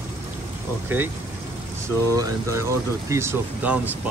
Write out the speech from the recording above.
Okay, so and I ordered a piece of down spine.